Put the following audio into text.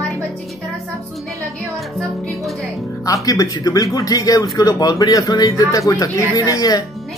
हमारी बच्ची की तरह सब सुनने लगे और सब ठीक हो जाए। आपकी बच्ची तो बिल्कुल ठीक है, उसको तो बहुत बढ़िया सुनाई देता, कोई तकलीफ ही नहीं है। नहीं।